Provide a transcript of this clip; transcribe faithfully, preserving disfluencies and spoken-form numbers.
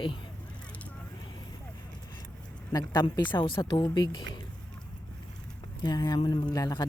Eh. Nagtampisaw sa tubig. Kaya hayaan mo na maglalakad.